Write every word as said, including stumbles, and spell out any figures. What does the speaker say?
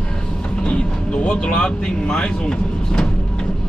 E do outro lado tem mais um.